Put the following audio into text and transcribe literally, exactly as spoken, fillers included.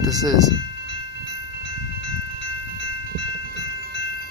This is.